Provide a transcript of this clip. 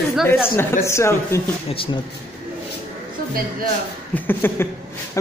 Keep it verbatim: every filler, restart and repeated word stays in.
It's not selfie. It's not. So bad.